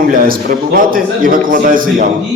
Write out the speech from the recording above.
Відмовляюсь перебувати і викладаю заяву.